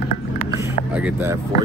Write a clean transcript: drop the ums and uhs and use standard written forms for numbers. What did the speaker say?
I get that 4.